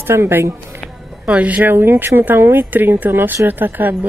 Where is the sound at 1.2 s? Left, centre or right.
Right.